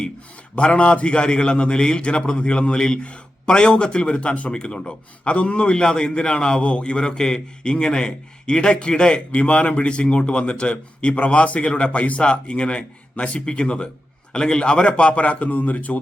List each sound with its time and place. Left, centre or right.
0.5 s a man's voice: left